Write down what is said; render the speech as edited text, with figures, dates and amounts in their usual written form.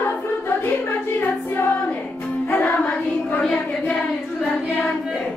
Frutto di immaginazione, è la malinconia che viene giù dal niente.